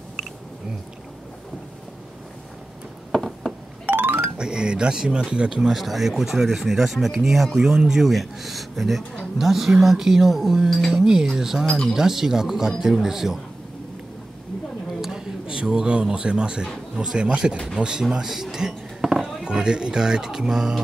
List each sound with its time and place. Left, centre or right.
3.1 s a sound: centre
3.8 s music: right
4.4 s speech: centre
5.6 s speech: centre
10.7 s speech: centre
11.0 s speech: centre
15.0 s a man's voice: centre
18.2 s a sound: centre
19.4 s speech: centre